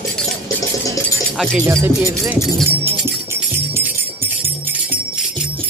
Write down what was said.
Aquella se pierde.